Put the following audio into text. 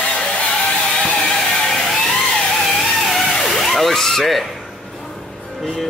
That looks sick.